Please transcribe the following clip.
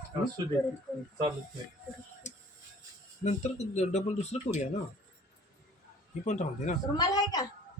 असू दे, चालत नाही. नंतर डबल दुसरं करूया ना, हे पण राहू दे ना. रुमाल आहे का?